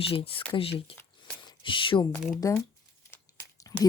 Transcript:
Скажіть, що буде?